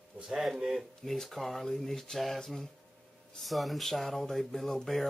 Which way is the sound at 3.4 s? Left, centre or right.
Centre.